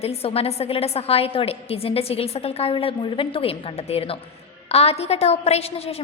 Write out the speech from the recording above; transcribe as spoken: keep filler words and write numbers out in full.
സുമനസ്സുകളുടെ സഹായത്തോടെ ടിജന്റെ ചികിത്സകൾക്കായുള്ള മുഴുവൻ തുകയും കണ്ടെത്തിയിരുന്നു. ആദ്യഘട്ട ഓപ്പറേഷന് ശേഷം.